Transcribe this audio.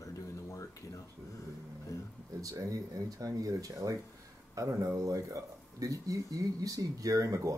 Are doing the work, you know. Absolutely, man. Yeah. It's anytime you get a chance, like, I don't know, like, did you see Gary Maguire?